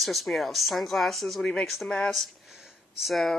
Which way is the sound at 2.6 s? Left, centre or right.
Centre.